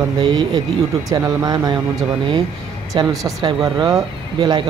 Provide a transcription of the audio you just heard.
भन्दै यदि युट्युब च्यानलमा नयाँ हुनुहुन्छ भने च्यानल सब्सक्राइब गरेर बेल आइकन।